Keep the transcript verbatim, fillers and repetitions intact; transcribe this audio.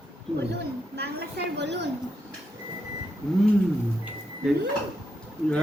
বলুন বাংলা স্যার, বলুন। হুম।